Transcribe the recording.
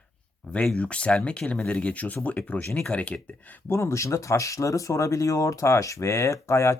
Ve yükselme kelimeleri geçiyorsa bu epirojenik hareketli. Bunun dışında taşları sorabiliyor. Taş ve kayaç.